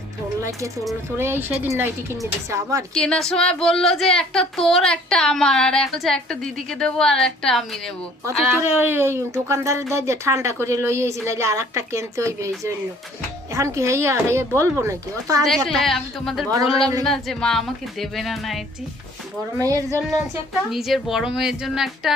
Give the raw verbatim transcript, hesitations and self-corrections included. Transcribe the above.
তোর লাগে তোর তোরে এই সেদিন নাইটি কিনে দিছে আবার। কেনার সময় বললো যে একটা তোর একটা আমার, আর একটা হচ্ছে একটা দিদিকে দেবো আর একটা আমি নেবো। অত তোরে ওই ওই দোকানদারের দেয় দিয়ে ঠান্ডা করে লইয়েছি, নাইলে আর একটা কিনতে হইবে এই জন্য। এখন কি হেইয়া হেইয়া বলবো নাকি? অত আজ একটা দেখলে আমি তোমাদের বললাম বড় মেয়ের না যে মা আমাকে দেবে না নাইটি। বড় মেয়ের জন্য আছে একটা, নিজের বড় মেয়ের জন্য একটা।